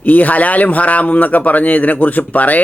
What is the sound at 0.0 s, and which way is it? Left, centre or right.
A man's voice, left.